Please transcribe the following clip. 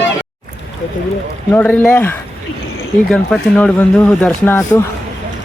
ನೋಡ್ರಿ ಇಲ್ಲೇ ಈ ಗಣಪತಿ ನೋಡಿ ಬಂದು ದರ್ಶನ ಆತು.